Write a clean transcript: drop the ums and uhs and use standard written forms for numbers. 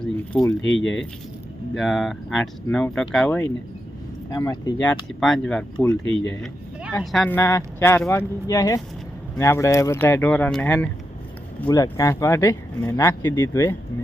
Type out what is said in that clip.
ફૂલ થઈ જાય. 8-9% હોય ને એમાંથી 4થી 5 વાર ફૂલ થઈ જાય. સાંજના 4 વાગી ગયા છે ને આપણે બધા ઢોરાને હે ને બુલેટ કાંસ વાઢી અને નાખી દીધું એ.